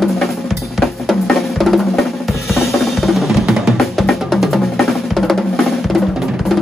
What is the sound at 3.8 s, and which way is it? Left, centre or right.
Music, centre.